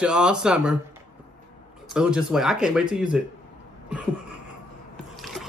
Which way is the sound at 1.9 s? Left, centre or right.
Centre.